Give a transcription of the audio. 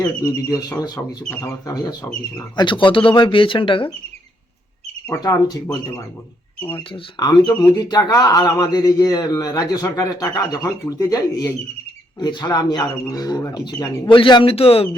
বিডিওর সঙ্গে সব কিছু কথাবার্তা হয়ে সব কিছু না। আচ্ছা, কত দফায় পেয়েছেন টাকা? ওটা আমি ঠিক বলতে পারবো না। ও আচ্ছা আচ্ছা। আমি তো মোদির টাকা আর আমাদের এই যে রাজ্য সরকারের টাকা যখন তুলতে যাই, এই এছাড়া আমি আর কিছু জানি না। বলছি আপনি তো।